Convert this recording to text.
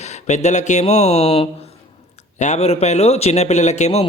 పెద్దలకేమో 50 రూపాయలు, చిన్నపిల్లలకేమో.